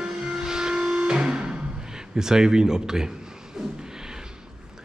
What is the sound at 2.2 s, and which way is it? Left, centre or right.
Speech, centre.